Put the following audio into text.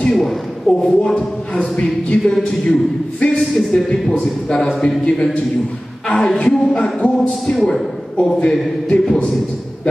Steward of what has been given to you. This is the deposit that has been given to you. Are you a good steward of the deposit?